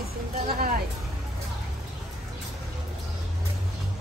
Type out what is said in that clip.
চিন্তা নাই।